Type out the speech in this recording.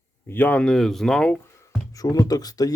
Я не знав, що воно так стає.